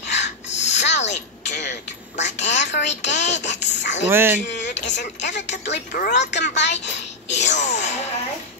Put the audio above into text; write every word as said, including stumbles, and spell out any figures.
Solitude. But every day that solitude is inevitably broken by you.